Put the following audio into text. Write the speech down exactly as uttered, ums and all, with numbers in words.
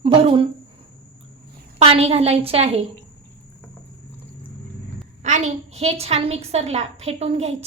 भरून पाणी घालायचे आहे आणि हे छान मिक्सरला फेटून घ्यायचे.